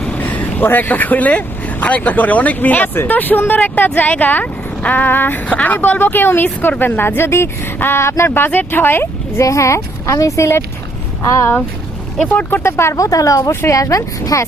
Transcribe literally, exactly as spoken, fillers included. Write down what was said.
ওরা একটা কইলে আরেকটা করে, অনেক মিল আছে। এত সুন্দর একটা জায়গা, আহ, আমি বলবো কেউ মিস করবেন না। যদি আহ, আপনার বাজেট হয় যে হ্যাঁ আমি সিলেট এফোর্ড করতে পারবো, তাহলে অবশ্যই আসবেন। হ্যাঁ।